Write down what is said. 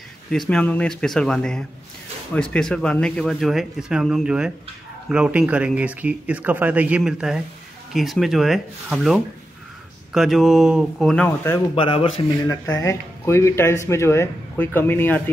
तो इसमें हम लोग ने स्पेशल बांधे हैं और स्पेशल बांधने के बाद जो है इसमें हम लोग जो है ग्राउटिंग करेंगे इसकी। इसका फ़ायदा ये मिलता है कि इसमें जो है हम लोग का जो कोना होता है वो बराबर से मिलने लगता है, कोई भी टाइल्स में जो है कोई कमी नहीं आती।